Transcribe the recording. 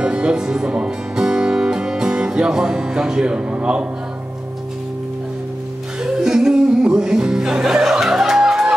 歌词是什么？要换张学友吗？好。因为。